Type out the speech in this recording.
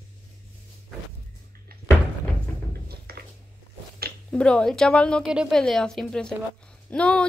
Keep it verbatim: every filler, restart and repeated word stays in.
Bro, el chaval no quiere pelea, siempre se va. No.